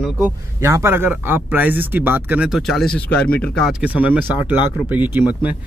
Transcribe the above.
को। यहाँ पर अगर आप प्राइजेस की बात करें तो 40 स्क्वायर मीटर का आज के समय में 60 लाख रुपए की कीमत में।